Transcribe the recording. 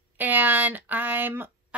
And I